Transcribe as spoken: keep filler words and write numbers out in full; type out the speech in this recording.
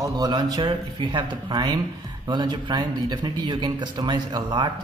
Nova Launcher. If you have the Prime, Nova Launcher Prime, then definitely you can customize a lot.